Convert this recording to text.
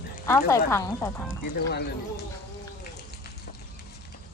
เอาใส่ถังใส่ถัง กินทั้งวันเลย.